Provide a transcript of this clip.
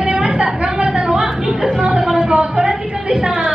れました。頑張ったのはミックスの男の子、トラキくんでした。